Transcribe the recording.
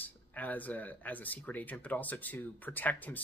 as a secret agent, but also to protect himself.